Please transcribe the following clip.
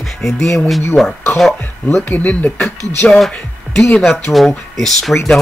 And then when you are caught looking in the cookie jar, then I throw it straight down.